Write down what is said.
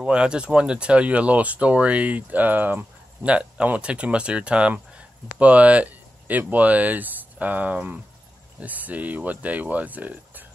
Well, I just wanted to tell you a little story. I won't take too much of your time, but it was, let's see, what day was it?